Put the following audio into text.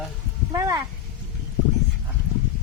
বাবা।